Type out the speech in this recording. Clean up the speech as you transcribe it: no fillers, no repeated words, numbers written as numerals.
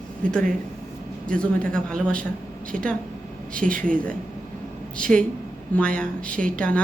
ভিতরের যে জমে থাকা ভালোবাসা সেটা শেষ হয়ে যায়। সেই মায়া, সেই টান।